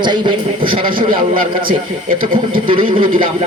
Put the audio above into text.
চাইবেন সরাসরি আল্লাহর কাছে। এতক্ষণ যে দলিলগুলো দিলাম।